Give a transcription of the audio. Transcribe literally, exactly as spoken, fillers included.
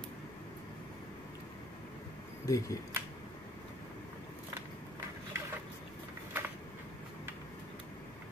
देखिए।